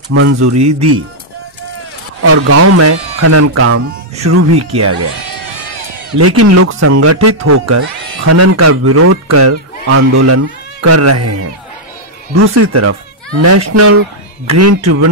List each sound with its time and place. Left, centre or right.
0.1 s speech: right
2.2 s speech: right
6.1 s speech: right